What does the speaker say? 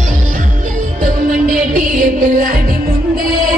ఆకలితో మండేటి పిల్లాడి ముందే.